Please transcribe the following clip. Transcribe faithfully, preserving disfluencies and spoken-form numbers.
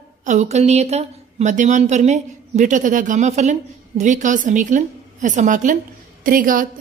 अवकलनीयता, मध्यमान प्रमेय, बीटा तथा गामा फलन, द्विघात समीकलन समाकलन, त्रिघात।